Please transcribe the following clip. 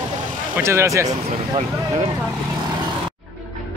Muchas gracias. Vale.